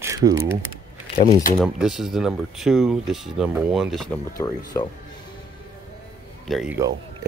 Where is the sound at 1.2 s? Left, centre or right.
Left.